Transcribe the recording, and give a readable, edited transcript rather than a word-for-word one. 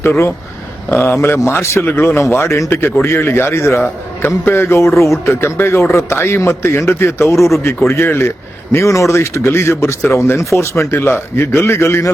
ಆಮೇಲೆ ಮಾರ್ಷಲ್ಗಳು ನಮ್ಮ ವಾರ್ಡ್ 8ಕ್ಕೆ ಕೊಡಿಗೆಹಳ್ಳಿ ಯಾರಿದ್ದೀರಾ? ಕೆಂಪೇಗೌಡರ ತಾಯಿ ಮತ್ತೆ ಹೆಂಡತಿಯ ತವರೂರಿಗೆ ಕೊಡಿಗೆಹಳ್ಳಿ. ನೀವು ನೋಡಿದ್ರೆ ಇಷ್ಟು ಗಲೀಜು ಎಬ್ಬರಿಸ್ತೀರಾ, ಒಂದು ಎನ್ಫೋರ್ಸ್ಮೆಂಟ್ ಇಲ್ಲ. ಈ ಗಲ್ಲಿ ಗಲ್ಲಿನಲ್ಲಿ.